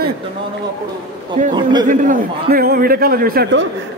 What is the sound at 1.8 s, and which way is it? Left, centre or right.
A man's voice, right.